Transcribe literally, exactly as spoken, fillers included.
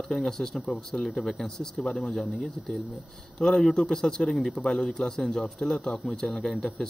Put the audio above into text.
करेंगे assistant professor related vacancies के बारे में, जानेंगे डिटेल में। तो अगर आप यूट्यूब पे सर्च करेंगे Deepak biology class and job Taylor तो आपको मेरे चैनल का इंटरफेस।